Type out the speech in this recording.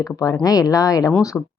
இருக்குது பாருங்கள். எல்லா இடமும்.